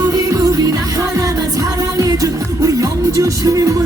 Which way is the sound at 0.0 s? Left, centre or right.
Right.